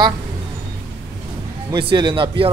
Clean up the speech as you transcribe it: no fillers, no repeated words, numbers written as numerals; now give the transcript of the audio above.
Мы сели на первое.